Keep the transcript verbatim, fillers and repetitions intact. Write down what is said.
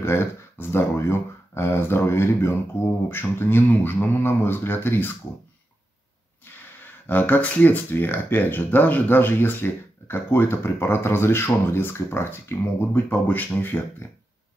Здоровью, здоровью ребенку, в общем-то, ненужному, на мой взгляд, риску. Как следствие, опять же, даже, даже если какой-то препарат разрешен в детской практике, могут быть побочные эффекты.